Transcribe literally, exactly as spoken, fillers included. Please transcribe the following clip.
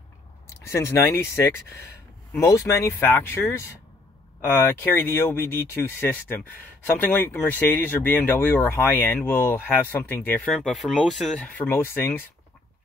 Since ninety-six, most manufacturers uh, carry the O B D two system. Something like Mercedes or B M W or high-end will have something different, but for most of the, for most things,